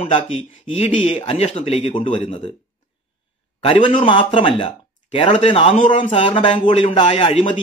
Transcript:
ഉണ്ടാക്കി EDയെ അന്വേഷണത്തിലേക്ക് കൊണ്ടുവരുന്നത്. കരുവന്നൂർ മാത്രമല്ല, കേരളത്തിലെ 400ഓളം സഹകരണ ബാങ്കുകളിലുണ്ടായ അഴിമതി.